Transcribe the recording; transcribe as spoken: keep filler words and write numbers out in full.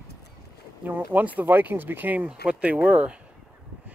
You know, once the Vikings became what they were,